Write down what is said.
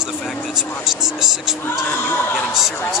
The fact that spots 6 through 10, you are getting serious.